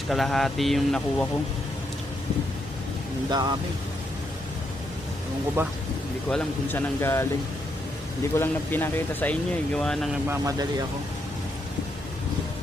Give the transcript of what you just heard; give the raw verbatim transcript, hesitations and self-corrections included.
Kalahati yung nakuha ko. Ang dami. Ewan ko ba? Hindi ko alam kung saan ang galing. Hindi ko lang na pinakita sa inyo eh. Gawa ng nagmamadali ako.